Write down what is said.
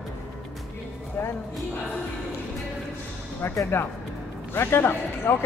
Then racket down. Racket up. Okay.